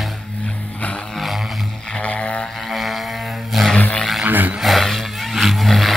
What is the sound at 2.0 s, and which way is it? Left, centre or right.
Vehicle, left.